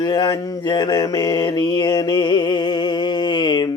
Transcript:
அஞ்சனமேனியனே.